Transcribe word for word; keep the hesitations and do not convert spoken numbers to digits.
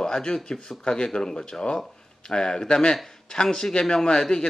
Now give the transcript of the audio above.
아주 깊숙하게 그런 거죠. 예, 그 다음에 창씨 개명만 해도 이게.